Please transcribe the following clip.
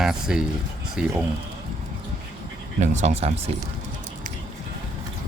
สี่องค์ หนึ่ง สอง สาม สี่